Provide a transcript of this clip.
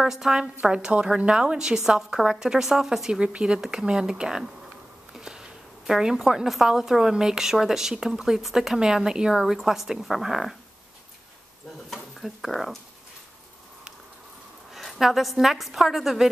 First time, Fred told her no, and she self-corrected herself as he repeated the command again. Very important to follow through and make sure that she completes the command that you are requesting from her. Good girl. Now this next part of the video